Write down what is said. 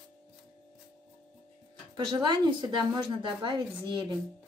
По желанию сюда можно добавить зелень.